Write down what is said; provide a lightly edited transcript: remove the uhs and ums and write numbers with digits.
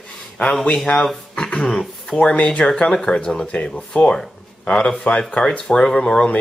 We have 4 major arcana cards on the table. 4 out of 5 cards, 4 of them are all